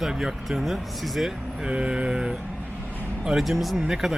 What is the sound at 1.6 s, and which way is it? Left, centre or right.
Speech, centre.